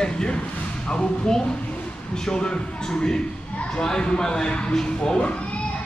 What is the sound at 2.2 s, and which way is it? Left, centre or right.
Speech, centre.